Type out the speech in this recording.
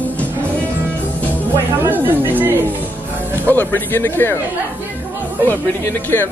Wait, how much this bitch is? Hold up, Brittany, get in the cam. Hold up, Brittany, get in the cam.